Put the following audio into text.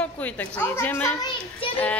Pokój, także jedziemy.